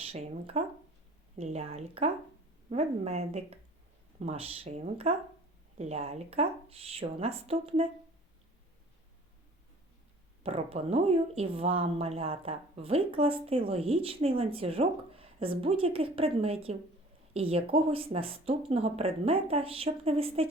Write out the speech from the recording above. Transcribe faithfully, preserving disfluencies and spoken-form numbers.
Машинка, лялька, ведмедик. Машинка, лялька. Що наступне? Пропоную і вам, малята, викласти логічний ланцюжок з будь-яких предметів і якогось наступного предмета, щоб не вистачало.